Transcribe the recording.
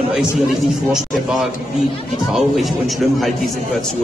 Euch sicherlich nicht vorstellbar, wie traurig und schlimm halt die Situation.